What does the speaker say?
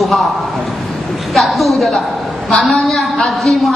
Kat tu je lah. Maknanya Haji.